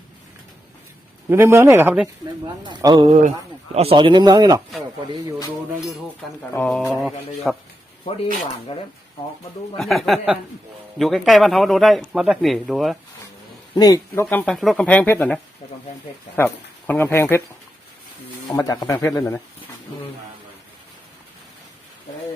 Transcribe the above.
อยู่ในเมืองนี่เหรอครับนี่ ในเมืองนะ เออ อสอยู่ในเมืองนี่เนาะ เออพอดีอยู่ดูในยูทูบกันกัน อ๋อ ครับ พอดีว่างก็เลยออกมาดูมันนี่ก็เลยอัน อยู่ใกล้ๆบ้านเขาดูได้มาได้นี่ดูนะนี่รถกำแพงเพชรเหรอเนี่ย ไปกำแพงเพชร ครับ คนกำแพงเพชรเอามาจากกำแพงเพชรเลยเหรอเนี่ย ก็เลย